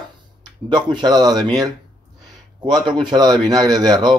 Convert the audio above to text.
2 cucharadas de miel, 4 cucharadas de vinagre de arroz.